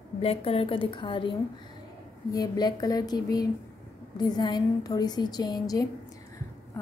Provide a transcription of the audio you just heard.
Black colour का दिखा रही हूँ। ये ब्लैक कलर की भी डिज़ाइन थोड़ी सी चेंज है।